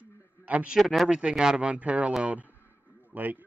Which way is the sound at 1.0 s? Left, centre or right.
Centre.